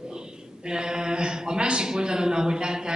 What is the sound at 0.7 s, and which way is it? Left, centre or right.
A man's voice, right.